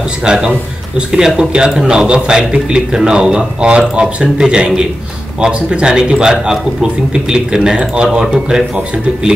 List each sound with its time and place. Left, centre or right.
0.2 s a man's voice: centre